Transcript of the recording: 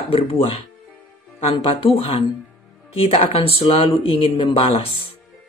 Berbuah. Tanpa Tuhan, kita akan selalu ingin membalas.